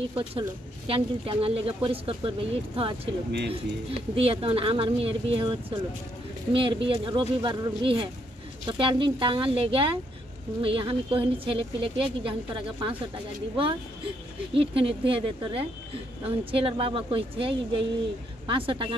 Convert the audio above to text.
করছিল প্যান্ডেল টাঙার লেগে পরিষ্কার করবে, ইট থাওয়া ছিল। দিয়ে তখন আমার মেয়ের বিয়ে হচ্ছিল, মেয়ের বিয়ে রবিবার বিয়ে। তো প্যান্ডেল টাঙার লেগে আমি কহিনি ছেলে পিলেকে কি যখন তোরাকে 500 টাকা দিব, ইটখানি ধুয়ে দে তোরে। তখন ছেলের বাবা কইছে যে এই 500 টাকা।